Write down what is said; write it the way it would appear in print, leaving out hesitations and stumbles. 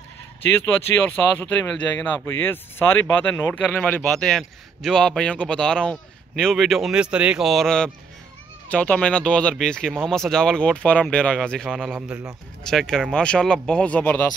चीज़ तो अच्छी और साफ़ सुथरी मिल जाएगी ना आपको। ये सारी बातें नोट करने वाली बातें हैं जो आप भाइयों को बता रहा हूँ। न्यू वीडियो 19 तारीख और चौथा महीना 2020 की, मोहम्मद सजावल गोट फार्म, डेरा गाजी खान। अल्हम्दुलिल्लाह चेक करें, माशाअल्लाह बहुत ज़बरदस्त।